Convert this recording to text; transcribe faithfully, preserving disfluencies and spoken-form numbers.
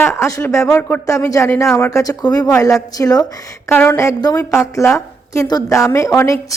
আসলে ব্যবহার করতে আমি জানি না, আমার কাছে খুবই ভয় লাগছিল, কারণ একদমই পাতলা কিন্তু দামে অনেক।